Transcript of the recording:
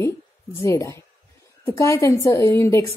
Z आहे. तर काय त्यांचं इंडेक्स?